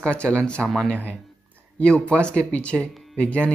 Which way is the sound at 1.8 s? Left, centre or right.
Left.